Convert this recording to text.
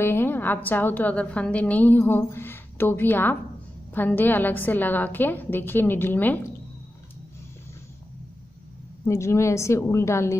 हैं। आप चाहो तो अगर फंदे नहीं हो तो भी आप फंदे अलग से लगा के देखिए निडल में ऐसे उल डाल।